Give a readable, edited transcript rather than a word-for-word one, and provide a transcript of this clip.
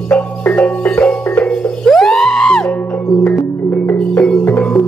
(no speech)